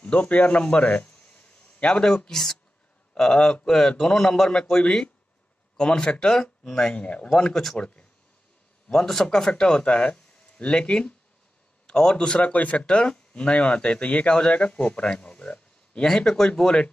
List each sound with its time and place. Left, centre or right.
0.0 s speech: left